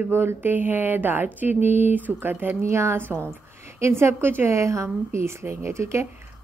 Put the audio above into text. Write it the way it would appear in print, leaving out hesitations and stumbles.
बोलते हैं, दालचीनी, सूखा धनिया, सौंफ, इन सब को जो है हम पीस लेंगे, ठीक है।